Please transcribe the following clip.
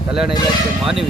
ಕಲ್ಯಾಣ ಇಲಾಖೆ ಮಾನವಿ.